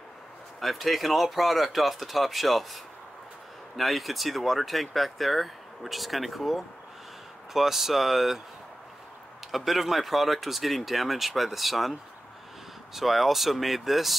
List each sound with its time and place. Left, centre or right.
0.6 s speech: centre
9.5 s speech: centre
12.9 s speech: centre